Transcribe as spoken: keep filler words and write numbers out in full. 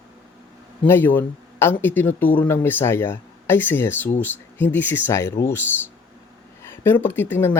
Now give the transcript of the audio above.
Ngayon, ang itinuturo ng Mesaya ay si Jesus, hindi si Cyrus. Pero pag titingnan